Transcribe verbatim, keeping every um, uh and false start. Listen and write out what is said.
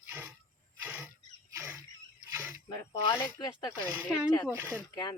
మరి పాలు ఎక్కువ ఇస్తారు కదండి. క్యాన్ పోస్తారు. కెన్.